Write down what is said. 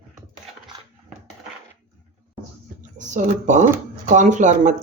ಸ್ವಲ್ಪ ಕಾರ್ನ್ಫ್ಲವರ್.